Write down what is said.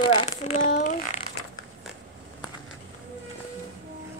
Ruffalo.